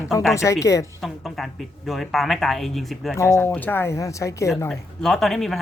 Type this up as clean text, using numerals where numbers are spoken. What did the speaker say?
ต้องใช้ gauge ต้องการปิดโดยปาไม่ตายไอ้ยิง10เลือด โอ้ จ่าย3 gauge ใช่ฮะใช้ gauge หน่อย ล้อตอนนี้มีปัญหา